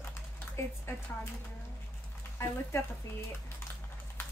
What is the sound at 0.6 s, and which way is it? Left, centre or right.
Speech, left.